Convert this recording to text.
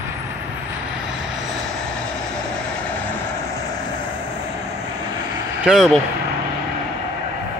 Terrible.